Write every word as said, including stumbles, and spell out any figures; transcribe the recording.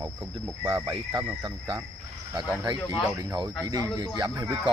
Một không chín một ba bảy tám năm tám tám. Bà con thấy chị đâu điện thoại, chị đi chị ẩm hay với con.